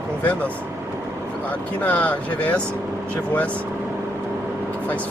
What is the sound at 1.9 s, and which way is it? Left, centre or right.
Speech, centre.